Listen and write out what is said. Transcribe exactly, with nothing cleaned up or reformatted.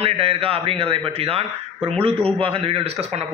ஆயிருக்கா அப்படிங்கிறதை பற்றி தான் ஒரு முழு தொகுப்பாக இந்த வீடியோ டிஸ்கஸ் பண்ண.